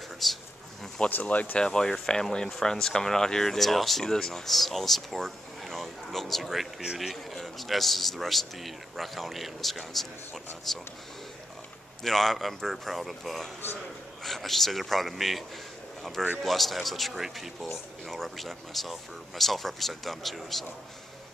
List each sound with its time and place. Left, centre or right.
0.2 s speech: centre
1.2 s speech: left
1.6 s speech: centre
12.0 s speech: centre